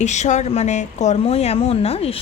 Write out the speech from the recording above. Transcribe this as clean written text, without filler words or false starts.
ঈশ্বর মানে কর্মই এমন না।